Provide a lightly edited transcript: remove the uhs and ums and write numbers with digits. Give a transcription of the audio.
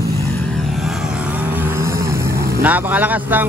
Napakalakas ng